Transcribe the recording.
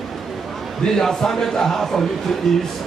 The assignment I have for you to is.